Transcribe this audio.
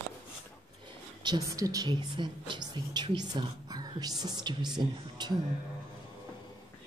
Just adjacent to St. Teresa are her sisters in her tomb.